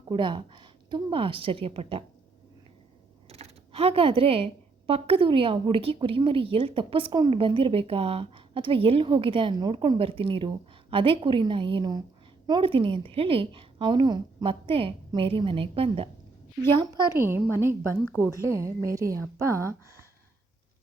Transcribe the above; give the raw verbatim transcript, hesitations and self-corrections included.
ಕೂಡ ತುಂಬ ಆಶ್ಚರ್ಯಪಟ್ಟ. ಹಾಗಾದರೆ ಪಕ್ಕದೂರು ಆ ಹುಡುಗಿ ಕುರಿಮರಿ ಎಲ್ಲಿ ತಪ್ಪಿಸ್ಕೊಂಡು ಬಂದಿರಬೇಕಾ ಅಥವಾ ಎಲ್ಲಿ ಹೋಗಿದೆ ನಾನು ನೋಡ್ಕೊಂಡು ಬರ್ತೀನಿ ಇರು, ಅದೇ ಕುರಿನ ಏನು ನೋಡ್ತೀನಿ ಅಂತ ಹೇಳಿ ಅವನು ಮತ್ತೆ ಮೇರಿ ಮನೆಗೆ ಬಂದ. ವ್ಯಾಪಾರಿ ಮನೆಗೆ ಬಂದ ಕೂಡಲೇ ಮೇರಿಯ ಅಪ್ಪ.